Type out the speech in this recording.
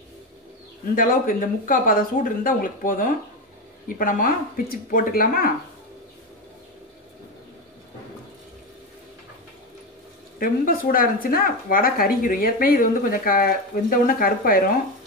இந்த அளவுக்கு இந்த முக்கா பதம் சூடு இருந்தால் உங்களுக்கு போதும். இப்போ நம்ம பிச்சு போட்டுக்கலாமா? ரொம்ப சூடாக இருந்துச்சுன்னா வடை கருகிரும். ஏற்கனவே இது வந்து கொஞ்சம் வெந்த உடனே கருப்பாயிரும்.